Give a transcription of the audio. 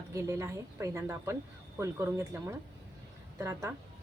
गेलेला आहे पहिल्यांदा आपण होल करून घेतल्यामुळं. तर आता.